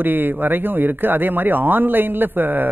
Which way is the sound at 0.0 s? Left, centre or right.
Right.